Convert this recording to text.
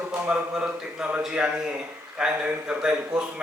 गप्पा मारत मारत टेक्नॉलॉजी आणि काय नवीन करता येईल, कोर्स.